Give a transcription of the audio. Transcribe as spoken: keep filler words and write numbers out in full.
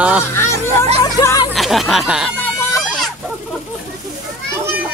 Aryono, guys.